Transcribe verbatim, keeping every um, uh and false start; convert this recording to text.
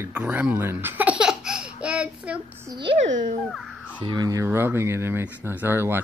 A gremlin. Yeah, it's so cute. See, when you're rubbing it, it makes noise. All right, watch.